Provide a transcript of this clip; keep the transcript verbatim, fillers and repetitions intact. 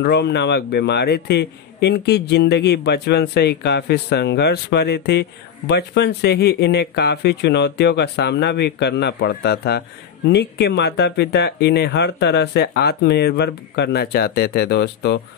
Syndrome नामक बीमारी थी। इनकी ज़िंदगी बचपन से ही काफ़ी संघर्ष भरी थी। बचपन से ही इन्हें काफ़ी चुनौतियों का सामना भी करना पड़ता था। निक के माता पिता इन्हें हर तरह से आत्मनिर्भर करना चाहते थे दोस्तों।